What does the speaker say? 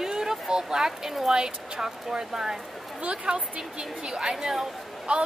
Beautiful black and white chalkboard line. Look how stinking cute. I know all